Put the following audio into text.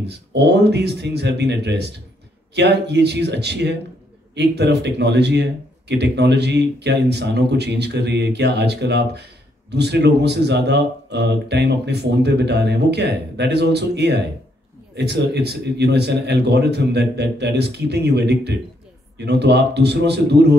All these things have been addressed. क्या ये चीज़ अच्छी है? एक तरफ टेक्नोलॉजी है कि टेक्नोलॉजी क्या इंसानों को चेंज कर रही है, क्या आजकल आप दूसरे लोगों से ज़्यादा टाइम अपने फ़ोन पे बिता रहे हैं, वो क्या है? That is also AI. It's an algorithm that is keeping you addicted. तो आप दूसरों से दूर हो।